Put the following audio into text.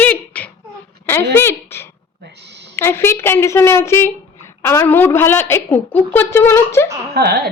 Fit, আমি fit, আমি fit কন্ডিশনে আছি। আমার মুড ভালো। এই কুক কুক করছে মনে হচ্ছে। হ্যাঁ।